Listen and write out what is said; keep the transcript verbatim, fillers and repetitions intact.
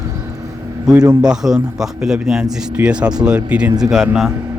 Buyurun baxın, bax belə bir dənə cist düyə satılır birinci qarna.